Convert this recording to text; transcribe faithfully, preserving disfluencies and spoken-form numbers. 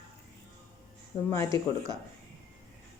ഇത് മാറ്റി കൊടുക്കാം.